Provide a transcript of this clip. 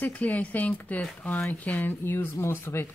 Basically, I think that I can use most of it.